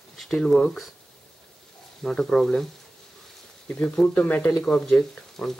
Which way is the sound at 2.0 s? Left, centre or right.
Centre.